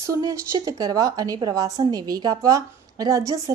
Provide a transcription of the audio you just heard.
સુનિશ્ચિત કરવા અને પ્રવાસનને વેગ આપવા રાજ્ય.